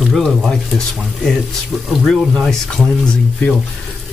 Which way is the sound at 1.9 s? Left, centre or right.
Centre.